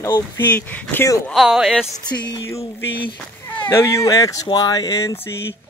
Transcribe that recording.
O P Q R S T U V W X Y and Z.